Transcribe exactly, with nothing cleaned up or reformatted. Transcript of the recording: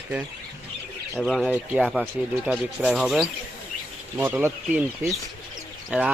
এবং এই টিয়া পাখি দুইটা বিক্রয় হবে। মোট হলো তিন পিস। এরা।